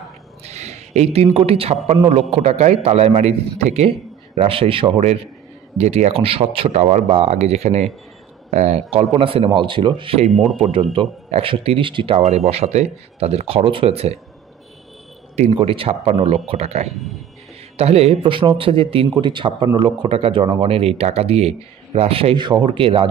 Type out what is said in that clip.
এই 3 কোটি 56 লক্ষ টাকায় তালাইমারি থেকে রাজশাহী শহরের যেটি এখন স্বচ্ছ টাওয়ার বা আগে যেখানে কল্পনা সিনেমা হল ছিল সেই মোড় পর্যন্ত 130টি টাওয়ারে বসাতে তাদের খরচ হয়েছে 3 কোটি 56 লক্ষ টাকায়। তাহলে প্রশ্ন হচ্ছে যে 3 কোটি 56 লক্ষ টাকা জনগণের এই টাকা দিয়ে রাজশাহী শহরকে।